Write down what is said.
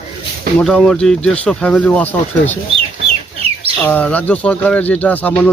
মোটামুটি 150 family wash out হয়েছে। আর রাজ্য সরকারের যেটা সামান্য।